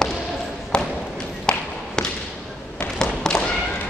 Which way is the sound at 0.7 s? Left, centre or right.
Centre.